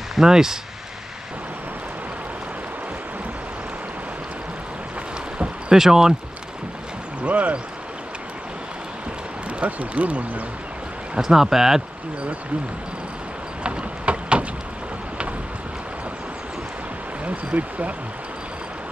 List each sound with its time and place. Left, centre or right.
0.1 s speech: centre
5.7 s speech: centre
7.2 s speech: right
9.6 s speech: right
11.1 s speech: centre
13.7 s a sound: right
17.2 s speech: right